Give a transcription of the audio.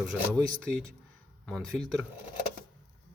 Вже новий стоїть. Манфільтр.